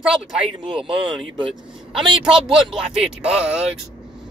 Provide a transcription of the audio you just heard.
Probably paid him a little money, but, I mean, it probably wasn't like $50.